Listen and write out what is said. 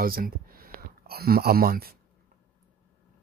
A month.